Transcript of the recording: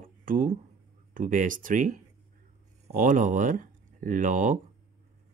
2 to base 3 all over log.